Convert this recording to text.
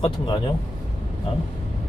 같은 거 아니야? 어?